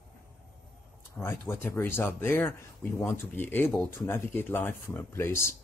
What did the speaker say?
Right? Whatever is out there, we want to be able to navigate life from a place